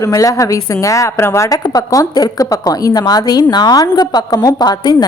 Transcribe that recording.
ஒரு மிளகை வீசுங்க. அப்புறம் வடக்கு பக்கம் தெற்கு பக்கம் இந்த மாதிரி 4 பக்கமும் பார்த்து இந்த